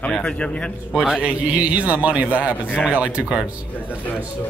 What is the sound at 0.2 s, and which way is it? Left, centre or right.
Speech, left.